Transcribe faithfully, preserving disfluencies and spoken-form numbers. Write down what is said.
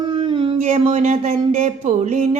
യമുന തന്റെ പുളിന.